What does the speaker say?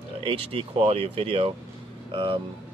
HD quality of video.